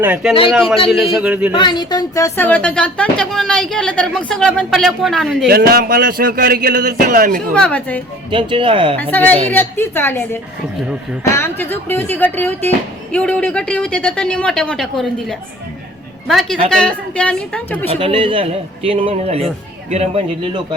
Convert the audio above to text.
नाही, त्यांना नाही, आम्हाला दिलं, सगळं दिलं. पाणी त्यांचं सगळं त्यांच्याकडून नाही केलं तर मग सगळं बंद पडल्यावर कोण आणून द्यायचं? त्यांना आम्हाला सहकार्य केलं तर त्यांना आम्ही करू. शिवबाबाच आहे. त्यांचे आणि सगळ्या एरियात तीच आलेले. Okay okay. हा, आमची झोपडी होती, गटरी होती, एवढी एवढी गटरी होती, तर त्यांनी मोठ्या मोठ्या करून दिल्या. बाकीचं काय असेल ते आम्ही त्यांच्यापाशी आता लय झालं, 3 महिने झाले ग्रामपंचायतले लोक.